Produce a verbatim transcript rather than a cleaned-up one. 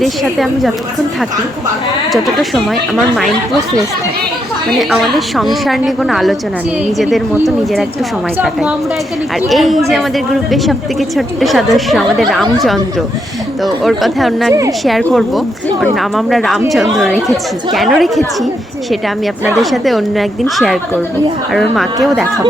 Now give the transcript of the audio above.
এদের সাথে আমি যতক্ষণ থাকি, যতটা সময় আমার মাইন্ড পুরো ফ্রেশ থাকে। মানে আমাদের সংসার নিয়ে কোনো আলোচনা নেই, নিজেদের মতো নিজেরা একটু সময় কাটাই। আর এই যে আমাদের গ্রুপের সব থেকে ছোট্ট সদস্য আমাদের রামচন্দ্র, তো ওর কথা অন্য একদিন শেয়ার করব। ওর নাম আমরা রামচন্দ্র রেখেছি, কেন রেখেছি সেটা আমি আপনাদের সাথে অন্য একদিন শেয়ার করব, আর ওর মাকেও দেখাবো।